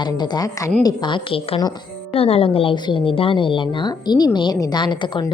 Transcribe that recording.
கண்டிப்பாக கேட்கணும். இவ்வளோ நாள் உங்கள் லைஃப்பில் நிதானம் இல்லைன்னா இனிமேல் நிதானத்தை கொண்டு.